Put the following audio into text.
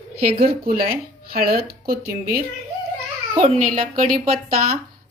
हे घरकुल आहे, हळद, कोथिंबीर, फोडणीला कढीपत्ता.